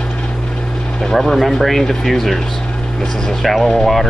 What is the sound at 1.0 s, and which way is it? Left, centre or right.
Speech, centre.